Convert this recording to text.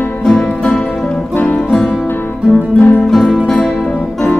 (no speech)